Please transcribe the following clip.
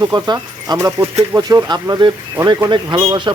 কথা আমরা প্রত্যেক বছর আপনাদের অনেক অনেক ভালোবাসা।